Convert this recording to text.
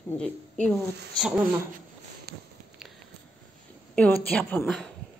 Şimdi yoğurt çalımı, yoğurt yapımı.